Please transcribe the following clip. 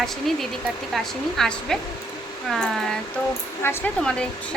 আসেনি, দিদি কার্তিক আসেনি, আসবে। তো আসলে তোমাদের।